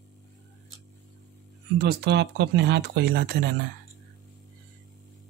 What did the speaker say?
दोस्तों आपको अपने हाथ को हिलाते रहना है।